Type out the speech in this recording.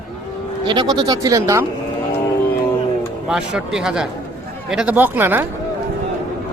এটা কত চাচ্ছিলেন দাম? 62,000। এটা তো বকনা না?